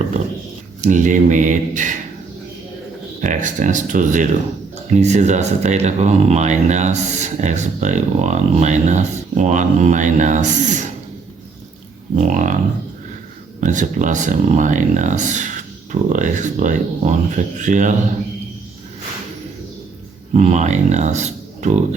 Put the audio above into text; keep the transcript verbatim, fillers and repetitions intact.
Limit x tends to zero, নিচে যা আছে তাই লেখো, minus x by one minus one minus one, minus প্লাসে minus two x by one factorial minus two.